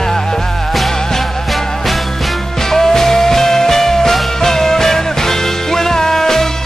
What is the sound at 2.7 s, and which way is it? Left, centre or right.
Music, centre.